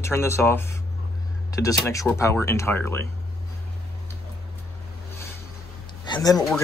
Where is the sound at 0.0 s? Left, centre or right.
Centre.